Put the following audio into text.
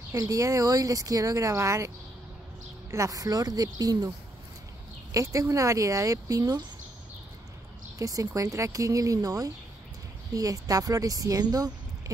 El día de hoy les quiero grabar la flor de pino. Esta es una variedad de pino que se encuentra aquí en Illinois y está floreciendo.